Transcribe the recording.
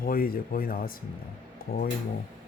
거의 나왔습니다. 거의 뭐.